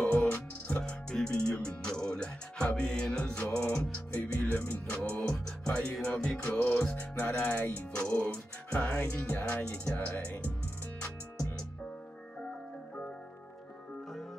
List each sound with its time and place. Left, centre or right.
0.0 s music: left
1.1 s music: centre